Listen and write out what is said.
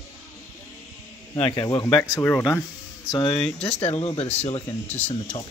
Okay, welcome back. So we're all done. So just add a little bit of silicone just in the top.